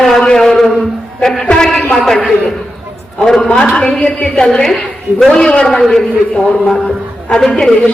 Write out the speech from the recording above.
ಅವರು ಕಟ್ಟಾಗಿ ಮಾತಾಡ್ತಿದ್ರು. ಅವ್ರ ಮಾತು ಹೆಂಗಿರ್ತಿತ್ತಂದ್ರೆ ಗೋಲಿ ಹೊಡೆದಂಗಿರ್ತಿತ್ತು ಅವ್ರ ಮಾತು. ಅದಕ್ಕೆ.